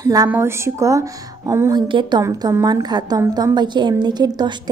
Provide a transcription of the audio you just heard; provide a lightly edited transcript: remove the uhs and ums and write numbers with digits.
Lama o siko omo hinkhe tom tom mankha, tom tom bai khe emni khe 10.